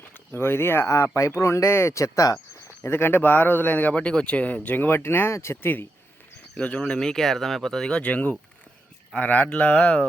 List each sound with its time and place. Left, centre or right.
0.3 s speech: left
2.8 s speech: left
6.5 s speech: centre